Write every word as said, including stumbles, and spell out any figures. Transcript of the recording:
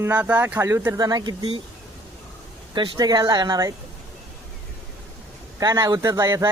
आता खाली उतरताना किती कष्ट घ्यायला लागणार आहेत. काय नाही उतरता येत.